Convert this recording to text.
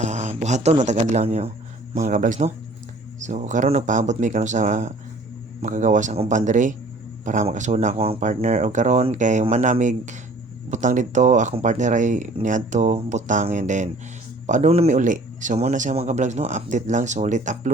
Buhaton matag adlaw niyo, mga ka-vlogs, no. So karon nagpaabot mi karon sa makagawas ang uban diri para makasud na ako ang partner, og karon kay human namig butang dito, akong partner ay niadto butang and then padung na mi uli. So mo na siya, mga ka-vlogs, no, update lang, so let upload.